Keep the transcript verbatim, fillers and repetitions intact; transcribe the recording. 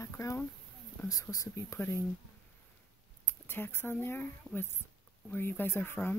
Background. I'm supposed to be putting text on there with where you guys are from.